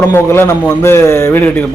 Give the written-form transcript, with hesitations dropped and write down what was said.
புறம்போக்கில் நம்ம வந்து வீடு கட்டியிருப்போம்.